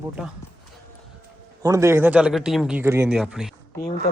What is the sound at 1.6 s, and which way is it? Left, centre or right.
A man's voice, centre.